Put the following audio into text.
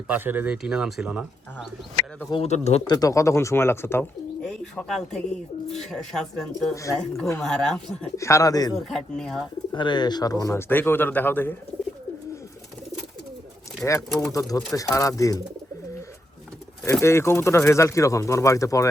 পাশের এই যে টিনা নাম ছিল না? হ্যাঁ। তাহলে তো কবুতর ধরতে তো কতক্ষণ সময় লাগছে তাও? এই সকাল থেকেই শেষ পর্যন্ত ঘুম হারাম। সারাদিন? প্রচুর খাটনি হয়। আরে সর্বনাশ! দেখি কবুতর দেখাও দেখি। এক কবুতর ধরতে সারাদিন। এই কবুতরটার রেজাল্ট কিরকম তোমার বাড়িতে পরে?